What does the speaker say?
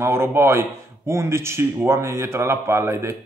Mauro Boi, 11 uomini dietro alla palla ed è